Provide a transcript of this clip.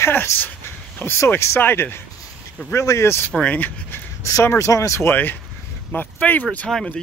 Yes, I'm so excited. It really is spring. Summer's on its way. My favorite time of the